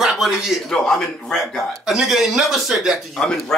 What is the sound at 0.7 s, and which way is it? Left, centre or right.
A man's voice, centre.